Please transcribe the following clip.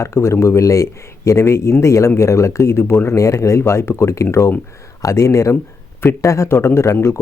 பார்க்க விரும்பவில்லை. எனவே இந்த இளம் வீரர்களுக்கு இதுபோன்ற நேரங்களில் வாய்ப்பு கொடுக்கின்றோம். அதே நேரம் ஃபிட்டாக தொடர்ந்து ரன்கள்.